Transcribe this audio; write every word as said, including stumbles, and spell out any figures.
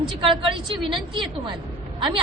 आमची कळकळीची विनंती आहे तुम्हाला. आम्ही.